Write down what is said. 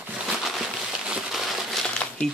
He